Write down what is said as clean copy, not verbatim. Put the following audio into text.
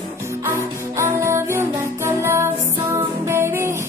I love you like a love song, baby.